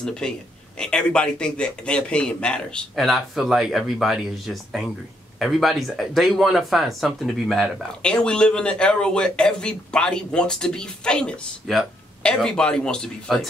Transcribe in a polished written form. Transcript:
An opinion. And everybody thinks that their opinion matters. And I feel like everybody is just angry. They want to find something to be mad about. And we live in an era where everybody wants to be famous. Yep. Everybody wants to be famous.